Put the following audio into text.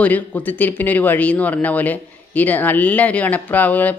ഒരു കുത്തിത്തിരിപ്പിനൊരു വഴി എന്ന് പറഞ്ഞ പോലെ ഈ നല്ലൊരു അണപ്രാവുകളെ.